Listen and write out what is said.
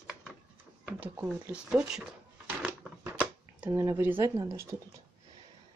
Вот такой вот листочек. Это, наверное, вырезать надо, что тут.